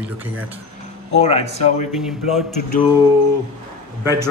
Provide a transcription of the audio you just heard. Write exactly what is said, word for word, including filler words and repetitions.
Looking at? All right, so we've been employed to do bedroom.